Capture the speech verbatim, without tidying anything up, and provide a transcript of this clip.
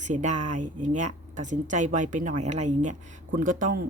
สียดายอย่างเงี้ยตัดสินใจไวไปหน่อยอะไรอย่างเงี้ยคุณก็ต้อง